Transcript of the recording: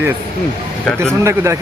পেছনটা একটু।